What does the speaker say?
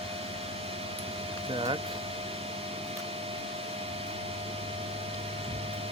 Так.